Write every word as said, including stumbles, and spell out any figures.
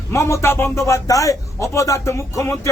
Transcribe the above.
মমতা বন্দ্যোপাধ্যায় অপদার্থ মুখ্যমন্ত্রী।